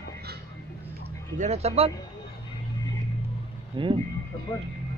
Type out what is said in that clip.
كي دايرة تبل؟ تبل.